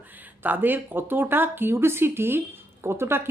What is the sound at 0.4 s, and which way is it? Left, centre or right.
Speech, right.